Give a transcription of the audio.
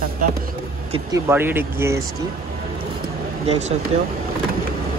सकता कितनी बड़ी डिग्गी है इसकी, देख सकते हो।